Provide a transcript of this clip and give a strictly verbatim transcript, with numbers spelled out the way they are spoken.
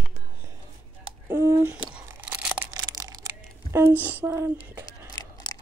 Mm. And slant.